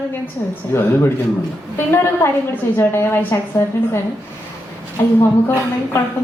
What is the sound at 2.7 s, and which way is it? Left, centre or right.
Speech, left.